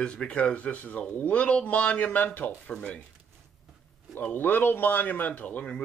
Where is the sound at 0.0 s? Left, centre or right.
Centre.